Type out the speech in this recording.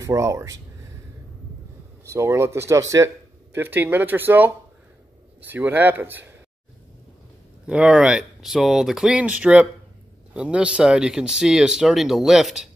Hours. So we're gonna let this stuff sit 15 minutes or so, see what happens. All right, so the Klean Strip on this side you can see is starting to lift.